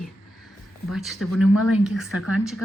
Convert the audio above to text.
Бачите, вони в маленьких стаканчиках.